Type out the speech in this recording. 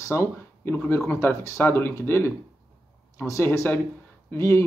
E no primeiro comentário fixado o link dele, você recebe via